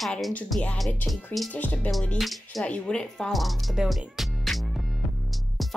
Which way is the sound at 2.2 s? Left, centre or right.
Centre.